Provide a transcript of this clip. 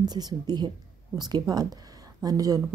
से सुनती है। उसके बाद अनुज।